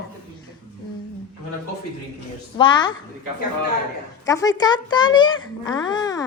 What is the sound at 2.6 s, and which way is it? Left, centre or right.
Speech, centre.